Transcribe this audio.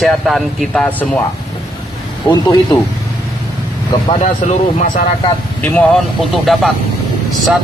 Kesehatan kita semua. Untuk itu, kepada seluruh masyarakat dimohon untuk dapat.